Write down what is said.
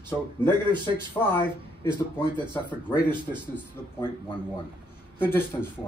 So negative 6, 5 is the point that's at the greatest distance to the point 1, 1. The distance formula.